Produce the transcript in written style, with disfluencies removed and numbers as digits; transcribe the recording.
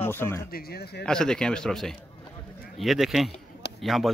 मौसम है। ऐसे देखें अब इस तरफ से, ये देखें यहाँ।